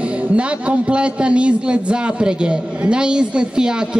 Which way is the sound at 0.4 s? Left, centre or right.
Centre.